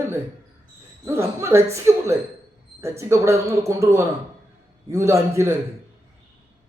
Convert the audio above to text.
இல்லை, இன்னும் ரொம்ப ரட்சிக்கப்படல. ரட்சிக்கப்படாதவங்களை கொண்டு வரான். யூதா 5 இருக்கு.